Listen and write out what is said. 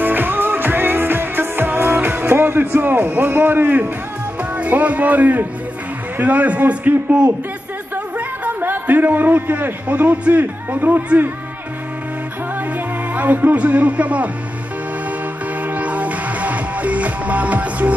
Odlično, odmori, odmori. I dalje smo u skipu. Idemo ruke, odruci, odruci. Ajmo kruženje rukama.